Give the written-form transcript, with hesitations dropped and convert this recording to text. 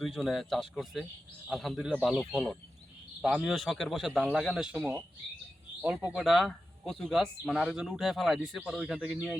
দুইজনে চাষ করছে, আলহামদুলিল্লাহ ভালো ফলন। তো আমিও শখের বসে ধান লাগানোর সময় অল্প কটা কচু গাছ মানে আরেকজন উঠায় ফেলাই দিছে, পরে ওইখান থেকে নিয়ে।